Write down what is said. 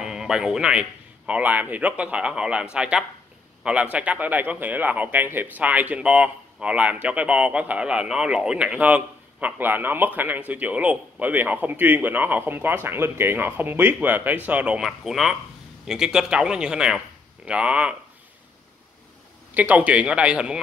Bàn ủi này. Họ làm thì rất có thể họ làm sai cách. Họ làm sai cách ở đây có nghĩa là họ can thiệp sai trên bo, họ làm cho cái bo có thể là nó lỗi nặng hơn hoặc là nó mất khả năng sửa chữa luôn, bởi vì họ không chuyên về nó, họ không có sẵn linh kiện, họ không biết về cái sơ đồ mạch của nó, những cái kết cấu nó như thế nào. Đó, cái câu chuyện ở đây Thịnh muốn.